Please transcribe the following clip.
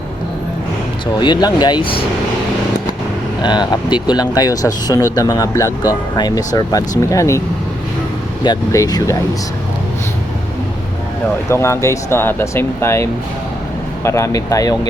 So yun lang guys. Update ko lang kayo sa susunod na mga vlog ko. Hi Mr. Pads Mechanic. God bless you guys. No, ito nga guys, no, at the same time, marami tayong